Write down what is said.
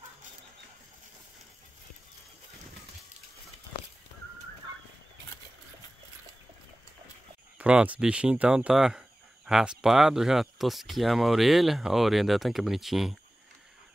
Pronto, os bichinhos então tá raspado, já tosquiamos a orelha. Olha a orelha dela, tão que bonitinho.